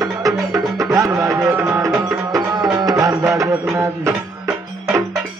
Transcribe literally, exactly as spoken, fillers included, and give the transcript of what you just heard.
Dnyanoba Eknath, Dnyanoba Eknath.